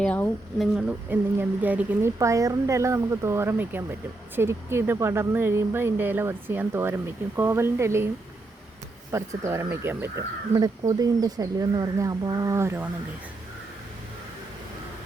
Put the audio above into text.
ആവും നിങ്ങളും എന്ന് ഞാൻ വിചാരിക്കുന്നു. ഈ പയറിന്റെ ഇല നമുക്ക് തോരൻ വയ്ക്കാൻ പറ്റും. ശരിക്കും ഇത് പടർന്നു കഴിയുമ്പോൾ ഇതിന്റെ ഇല പറിച്ച് ഞാൻ തോരൻ വയ്ക്കും. കോവലിന്റെ ഇലയും പറിച്ച് തോരൻ വയ്ക്കാൻ പറ്റും. നമ്മുടെ കൊതുകിന്റെ ശല്യം എന്ന് പറഞ്ഞാൽ അപാരമാണ് ഗൈസ്.